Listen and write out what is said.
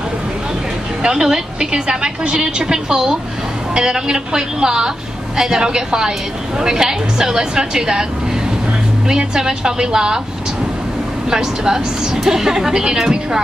Don't do it, because that might cause you to trip and fall, and then I'm going to point and laugh, and then I'll get fired. Okay? So let's not do that. We had so much fun, we laughed. Most of us. And you know, we cried.